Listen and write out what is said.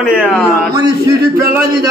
నీ అమ్మని సీటు పెళ్ళని.